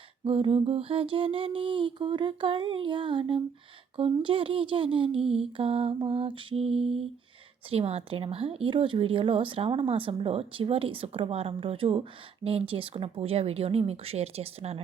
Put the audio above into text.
గురుగుహ జననీ కురు కళ్యాణం కుంజరి జననీ కామాక్షి. శ్రీమాత్రే నమః. ఈరోజు వీడియోలో శ్రావణ మాసంలో చివరి శుక్రవారం రోజు నేను చేసుకున్న పూజా వీడియోని మీకు షేర్ చేస్తున్నాను.